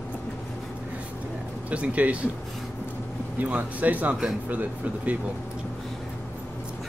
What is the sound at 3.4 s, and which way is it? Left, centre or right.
Speech, right.